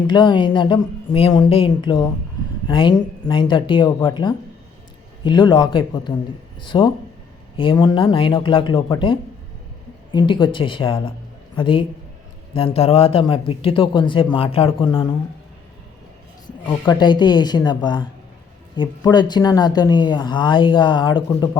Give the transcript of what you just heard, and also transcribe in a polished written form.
ఇంట్లో ఏంటంటే మేము ఉండే ఇంట్లో 9, 9:30 పట్ల ఇల్లు లాక్ అయిపోతుంది. సో ఏమున్నా 9 o'clock లోపటే ఇంటికి వచ్చేసేయాలి. అది దాని తర్వాత మా బిట్టితో కొంతసేపు మాట్లాడుకున్నాను. ఒక్కటైతే చేసిందబ్బా, ఎప్పుడు వచ్చినా నాతోని హాయిగా ఆడుకుంటూ.